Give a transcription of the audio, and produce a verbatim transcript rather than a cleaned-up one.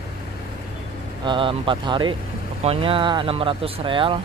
Empat hari, pokoknya enam ratus real.